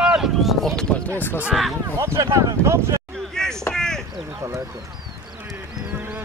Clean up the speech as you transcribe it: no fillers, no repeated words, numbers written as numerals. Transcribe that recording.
Odpal, to jest hasło, nie? Dobrze, Paweł, dobrze! Jeszcze! Daleko.